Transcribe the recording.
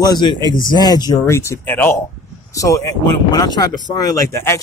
Wasn't exaggerated at all. So when I tried to find like the